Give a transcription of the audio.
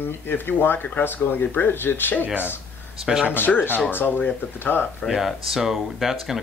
If you walk across the Golden Gate Bridge, it shakes. Yeah, especially and I'm sure it shakes all the way up at the top, right? Yeah, so that's going to